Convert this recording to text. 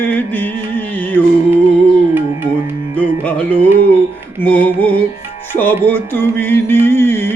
দিও, মন্দ ভালো মম সব তুমি।